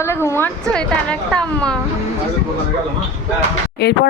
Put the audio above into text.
ঘুমাচ্ছ, এটা আর একটা আম্মা। এরপর।